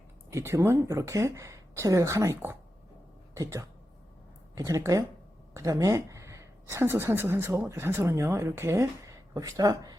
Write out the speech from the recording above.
리튬은 이렇게 최외각 하나 있고. 됐죠? 괜찮을까요? 그 다음에 산소, 산소, 산소. 산소는요, 이렇게 봅시다.